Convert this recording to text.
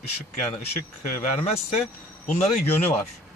Işık, yani ışık vermezse bunların yönü var.